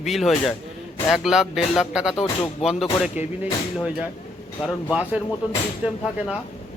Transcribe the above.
বিল হয়ে যায়। 1 লাখ 1.5 লাখ টাকা তো চোখ বন্ধ করে কেবিনেই বিল হয়ে যায়, কারণ বাসের মতন সিস্টেম থাকে না।